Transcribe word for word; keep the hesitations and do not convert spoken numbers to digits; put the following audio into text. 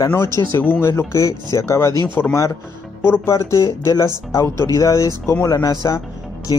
La noche, según es lo que se acaba de informar por parte de las autoridades como la NASA, quien